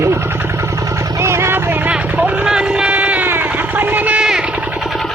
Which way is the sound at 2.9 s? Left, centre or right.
Right.